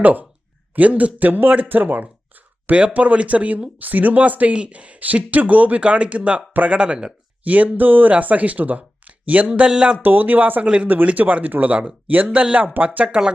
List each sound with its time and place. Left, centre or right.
0.0 s speech: right
9.5 s a sound: centre
10.0 s speech: right
13.1 s speech: centre